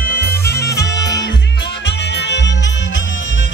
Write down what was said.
(no speech)